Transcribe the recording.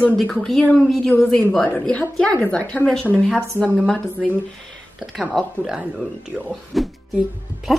So ein Dekorieren-Video sehen wollt. Und ihr habt ja gesagt, haben wir ja schon im Herbst zusammen gemacht, deswegen, das kam auch gut an und jo. Die